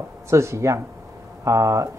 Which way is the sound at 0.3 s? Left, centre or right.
Right.